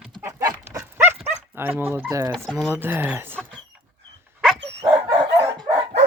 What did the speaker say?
Ай, молодець, молодець.